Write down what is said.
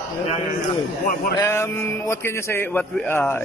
Yeah. What can you say? What we,